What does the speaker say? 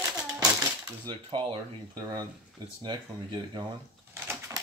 This is a collar you can put around its neck when we get it going.